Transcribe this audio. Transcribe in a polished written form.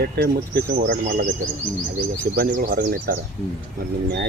ಮುಚ್ಚಿಗೆ ಹೋರಾಟ ಮಾಡ್ಲಾಕತ್ತೀರಿ. ಅದೀಗ ಸಿಬ್ಬಂದಿಗಳು ಹೊರಗೆ ನಿಂತಾರ. ಮತ್ತು ನಿಮ್ಮ ನ್ಯಾಯ.